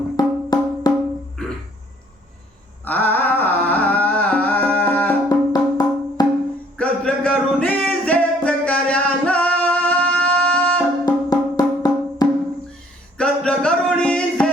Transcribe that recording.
आ कष्ट करुनी शेतकऱ्यांना, कष्ट करुणी.